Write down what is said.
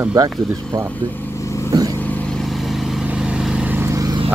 Back to this property.